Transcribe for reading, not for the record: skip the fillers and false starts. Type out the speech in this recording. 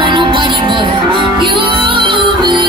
Nobody but you.